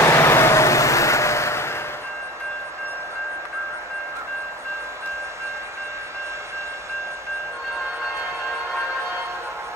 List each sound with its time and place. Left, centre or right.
0.0 s vehicle: left